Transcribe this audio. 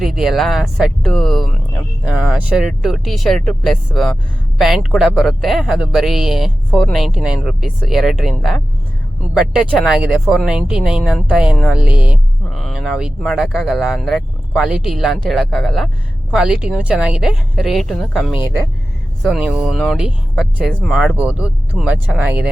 ಇದೆಯಲ್ಲ, Set shirt, T shirt plus pant ಕೂಡ ಬರುತ್ತೆ. ಅದು ಬರೀ 499 ರುಪೀಸ್ ಎರಡರಿಂದ. ಬಟ್ಟೆ ಚೆನ್ನಾಗಿದೆ. 499 ಅಂತ ಏನು ಅಲ್ಲಿ ನಾವು ಇದು ಮಾಡೋಕ್ಕಾಗಲ್ಲ, ಅಂದರೆ ಕ್ವಾಲಿಟಿ ಇಲ್ಲ ಅಂತ ಹೇಳೋಕ್ಕಾಗಲ್ಲ. ಕ್ವಾಲಿಟಿನೂ ಚೆನ್ನಾಗಿದೆ, ರೇಟೂ ಕಮ್ಮಿ ಇದೆ. ಸೊ ನೀವು ನೋಡಿ ಪರ್ಚೇಸ್ ಮಾಡ್ಬೋದು, ತುಂಬ ಚೆನ್ನಾಗಿದೆ.